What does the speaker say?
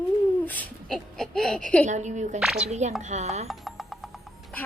เรารีวิวกันครบหรือยังคะ?